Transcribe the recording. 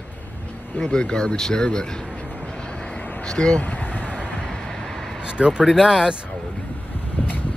A little bit of garbage there, but still pretty nice.